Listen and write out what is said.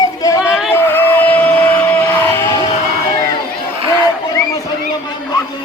हे कोरा मसानीला मान.